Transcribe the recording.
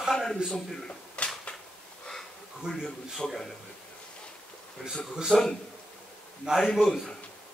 하나님의 손길을 그걸 여러분 소개하려고 합니다. 그래서 그것은 나이 먹은 사람.